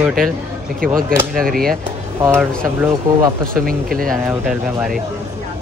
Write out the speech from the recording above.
Hotel. देखिए बहुत गर्मी लग रही है और सब लोगों को वापस स्विमिंग के लिए जाना है होटल में हमारे।